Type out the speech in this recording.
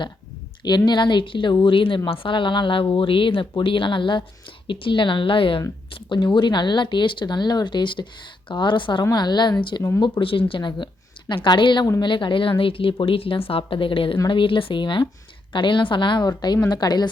எண்ணெயெல்லாம் அந்த இட்லியில் ஊறி, இந்த மசாலாலாம் நல்லா ஊறி, இந்த பொடியெல்லாம் நல்லா இட்லியில் நல்லா கொஞ்சம் ஊறி நல்லா டேஸ்ட்டு, நல்ல ஒரு டேஸ்ட்டு, காரசாரமாக நல்லா இருந்துச்சு. ரொம்ப பிடிச்சிருந்துச்சி எனக்கு. நான் கடையிலலாம் உண்மையிலே கடையில் வந்து இட்லி பொடி இட்லிலாம் சாப்பிட்டதே கிடையாது. இது மாதிரி வீட்டில் செய்வேன். கடையிலலாம் சாப்பிட்டா ஒரு டைம் வந்து கடையில்.